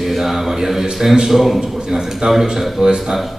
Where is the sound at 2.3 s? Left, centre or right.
Centre.